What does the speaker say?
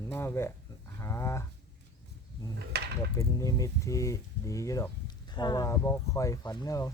มาแวะหา ก็เป็นนิมิตที่ดีอยู่ดอก เพราะว่าบ่ค่อยฝันแนว